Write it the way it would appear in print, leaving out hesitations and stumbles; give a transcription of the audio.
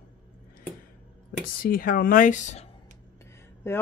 Let's see how nice they